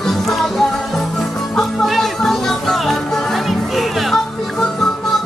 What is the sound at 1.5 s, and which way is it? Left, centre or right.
Music, centre.